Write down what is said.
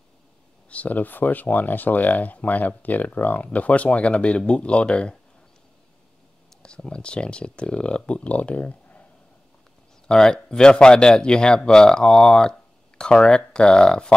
So the first one, actually I might have get it wrong. The first one gonna be the bootloader. So I'm gonna change it to bootloader. All right, verify that you have all correct.